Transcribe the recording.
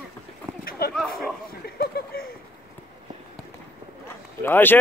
Nice.